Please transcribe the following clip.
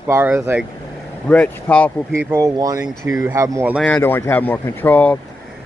Far as like rich, powerful people wanting to have more land or wanting to have more control.